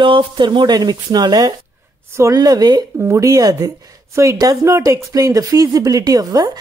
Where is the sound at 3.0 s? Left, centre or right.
Right.